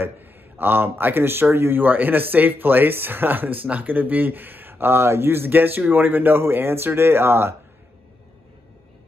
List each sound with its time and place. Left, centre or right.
0.0 s speech: right